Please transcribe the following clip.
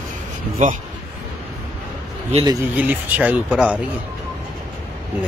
वाह, ये ले जी, ये लिफ्ट शायद ऊपर आ रही है।